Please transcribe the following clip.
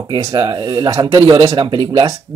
Que las anteriores eran películas.